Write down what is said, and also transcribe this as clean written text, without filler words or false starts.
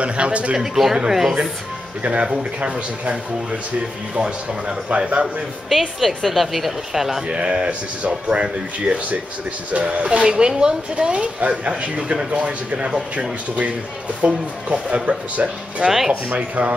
How to do blogging and blogging. We're going to have all the cameras and camcorders here for you guys to come and have a play about with. This looks a lovely little fella. Yes, this is our brand new GF6. So this is a. Can we win one today? Actually, you're going to guys are going to have opportunities to win the full breakfast set. Right. So coffee maker,